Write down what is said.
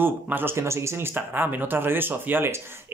Más los que nos seguís en Instagram, en otras redes sociales.